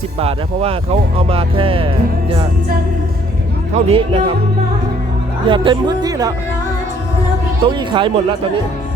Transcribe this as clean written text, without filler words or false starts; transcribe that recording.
10 บาทนะเพราะว่าเขาเอามาแค่เนี่ย เท่านี้นะครับ เนี่ยเต็มพื้นที่แล้ว เก้าอี้ขายหมดแล้วตอนนี้